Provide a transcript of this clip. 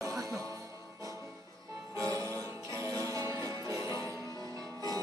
Fuck no.